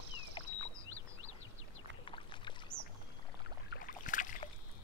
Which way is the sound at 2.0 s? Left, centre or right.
Centre.